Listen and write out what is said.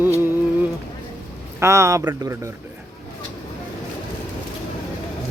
ആ, bread bread bread.